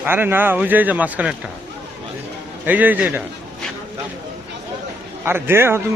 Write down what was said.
আরে না, ওই যে মাঝখানেরটা, এই যে এটা। আরে দে তুমি।